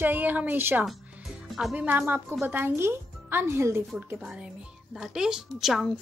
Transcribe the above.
चाहिए हमेशा। अभी मैम आपको बताएंगी अनहेल्दी फूड के बारे में, that is junk.